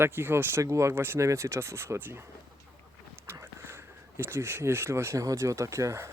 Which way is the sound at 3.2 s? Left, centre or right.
Right.